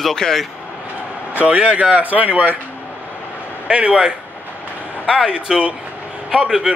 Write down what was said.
Okay. So yeah, guys. So anyway, all right, YouTube. Hope this video.